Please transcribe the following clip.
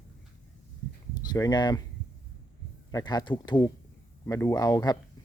สวยงาม ราคาถูกๆ มาดูเอาครับ